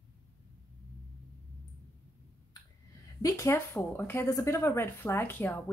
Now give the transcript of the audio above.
Be careful, okay? There's a bit of a red flag here.